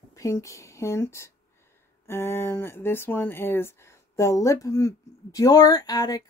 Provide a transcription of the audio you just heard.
Pink Hint. And this one is the Lip Dior Addict.